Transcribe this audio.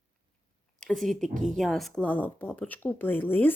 Звітики я склала в папочку, в плейлист.